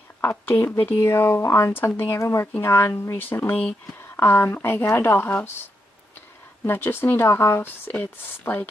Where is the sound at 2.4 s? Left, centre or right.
Left.